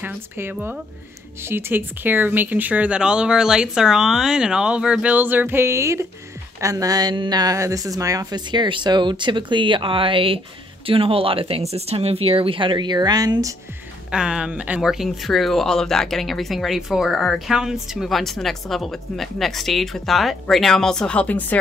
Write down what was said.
Accounts payable. She takes care of making sure that all of our lights are on and all of our bills are paid. And then this is my office here. So typically I doing a whole lot of things. This time of year, we had our year end and working through all of that, getting everything ready for our accountants to move on to the next level with the next stage with that. Right now, I'm also helping Sarah.